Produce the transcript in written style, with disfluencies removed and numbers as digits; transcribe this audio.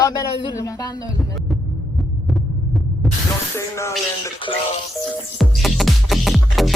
Ben öldürürüm. Ben de öldürmedim. No signal in the club.